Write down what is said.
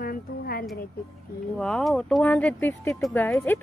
Ma'am, 250. Wow, 250 to guys. Ito.